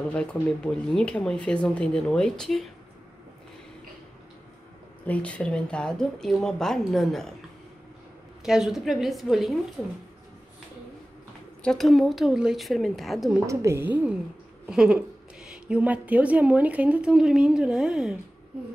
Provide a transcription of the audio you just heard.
Vai comer bolinho que a mãe fez ontem de noite, leite fermentado e uma banana. Quer ajuda pra abrir esse bolinho, Murilo? Já tomou o teu leite fermentado? Muito bem. E o Matheus e a Mônica ainda estão dormindo, né?